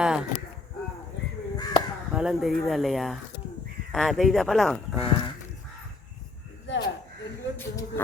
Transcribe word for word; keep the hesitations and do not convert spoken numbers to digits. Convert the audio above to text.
பழம் தெரியுதா இல்லையா? ஆ, தெரியுதா பழம்? ஆ.